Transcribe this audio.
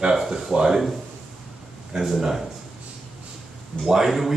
After Chlide and the ninth. Why do we